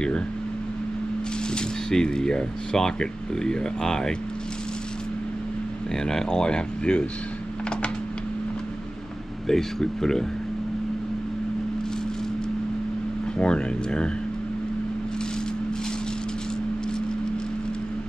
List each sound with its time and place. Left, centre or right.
1.5 s speech: centre
6.0 s speech: centre
9.5 s speech: centre
13.4 s speech: left